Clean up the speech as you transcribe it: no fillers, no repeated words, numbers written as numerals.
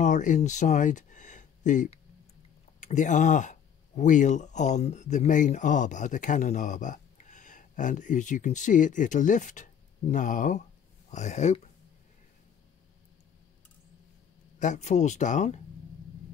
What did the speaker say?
Are inside the R wheel on the main arbor, the cannon arbor, and as you can see it'll lift now, I hope. That falls down.